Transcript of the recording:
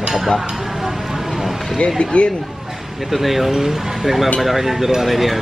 Ano ka ba? Oh, sige, diin. Ito na yung pinagmamalaki ni Drew Arellano.